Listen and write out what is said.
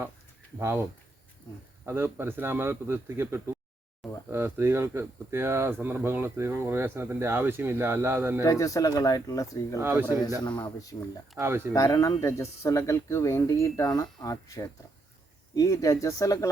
ഭാവം അത് പരശുരാമനാൽ പ്രതിഷ്ഠിക്കപ്പെട്ടു. സ്ത്രീകൾക്ക് പ്രത്യേക സന്ദർഭങ്ങളിൽ സ്ത്രീകൾക്ക് പ്രവേശനത്തിന്റെ ആവശ്യമില്ല. അല്ലാതെ തന്നെ രജസ്വലകളായിട്ടുള്ള സ്ത്രീകൾക്ക് പ്രവേശനം ആവശ്യമില്ല. ആവശ്യമില്ല. കാരണം രജസ്വലകൾക്ക് വേണ്ടിയിട്ടാണ് ആ ക്ഷേത്രം. ഈ രജസ്വലകൾ.